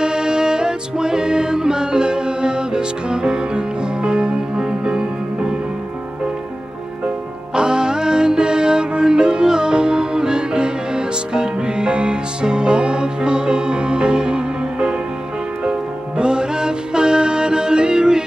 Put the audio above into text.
That's when my love is coming home. I never knew loneliness could be so awful, but I finally